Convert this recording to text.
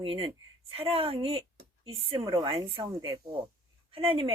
공의는 사랑이 있음으로 완성되고 하나님의.